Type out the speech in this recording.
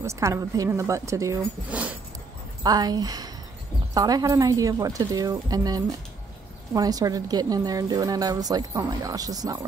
Was kind of a pain in the butt to do. I thought I had an idea of what to do, and then when I started getting in there and doing it, I was like, oh my gosh, this is not working.